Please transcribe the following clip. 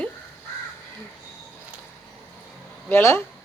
விலை.